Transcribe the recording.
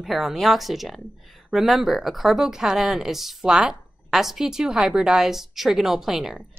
Pair on the oxygen. Remember, a carbocation is flat, sp2 hybridized, trigonal planar.